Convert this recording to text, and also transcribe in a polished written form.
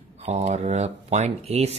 और point A.